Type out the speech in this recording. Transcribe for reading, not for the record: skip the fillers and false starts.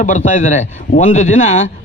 ಬರ್ತಾ ಇದ್ದಾರೆ. ಒಂದು ದಿನ.